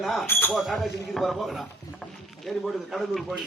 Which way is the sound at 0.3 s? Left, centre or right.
Left.